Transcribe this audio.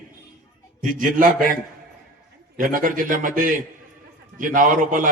ती जिल्हा बँक या नगर जिल्ह्यामध्ये जी नावारूपाला.